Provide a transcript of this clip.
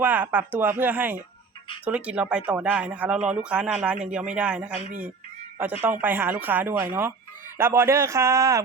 ว่าปรับตัวเพื่อให้ ธุรกิจเราไปต่อได้นะคะ เรารอลูกค้าหน้าร้านอย่างเดียวไม่ได้นะคะพี่ๆเราจะต้องไปหาลูกค้าด้วยเนาะรับออเดอร์ค่ะ